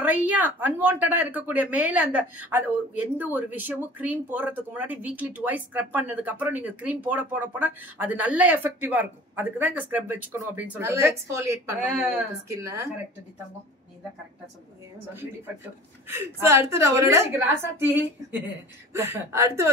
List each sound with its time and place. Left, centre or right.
0.0 s speech: centre
16.1 s speech: centre